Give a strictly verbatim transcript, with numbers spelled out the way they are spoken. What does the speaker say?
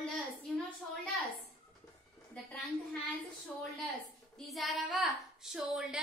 You know shoulders? The trunk has shoulders. These are our shoulders.